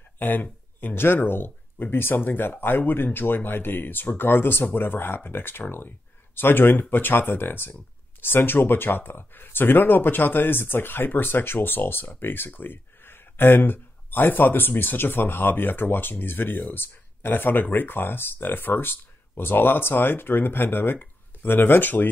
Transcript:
And in general, would be something that I would enjoy my days, regardless of whatever happened externally. So I joined bachata dancing, sensual bachata. So if you don't know what bachata is, it's like hypersexual salsa, basically. And I thought this would be such a fun hobby after watching these videos. And I found a great class that at first was all outside during the pandemic, but then eventually